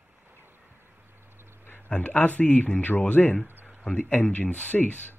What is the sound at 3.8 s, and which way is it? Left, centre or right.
Speech, centre.